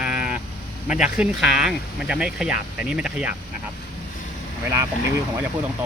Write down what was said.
มันจะขึ้นค้าง มันจะไม่ขยับ แต่นี่มันจะขยับนะครับ เวลาผมรีวิวผมก็จะพูดตรงๆ